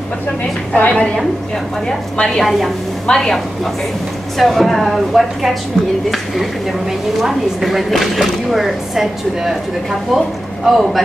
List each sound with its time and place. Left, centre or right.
0.7 s a woman's voice: left
2.2 s speech: centre
3.1 s a woman's voice: centre
4.4 s speech: centre